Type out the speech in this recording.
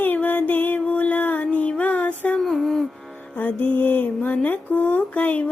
దేవదేవుల నివాసము, అది ఏ మనకు.